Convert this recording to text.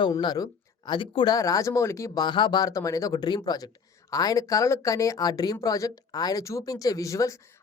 ఉన్నారు. అది కూడా రాజమౌళికి మహాభారతం అనేది ఒక డ్రీమ్ ప్రాజెక్ట్. ఆయన కలలు కనే ఆ డ్రీమ్ ప్రాజెక్ట్, ఆయన చూపించే విజువల్స్.